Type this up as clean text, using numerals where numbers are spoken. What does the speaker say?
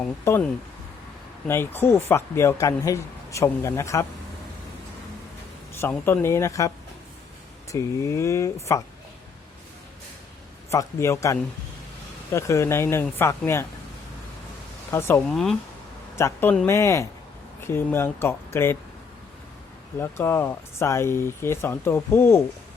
องต้น ในคู่ฝักเดียวกันให้ชมกันนะครับ สองต้นนี้นะครับ ถือฝักเดียวกัน ก็คือในหนึ่งฝักเนี่ย ผสม จากต้นแม่ คือเมืองเกาะเกร็ด แล้วก็ใส่เกสรตัวผู้